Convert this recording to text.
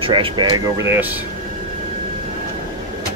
Trash bag over this.